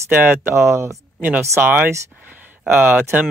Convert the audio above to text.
That size, 10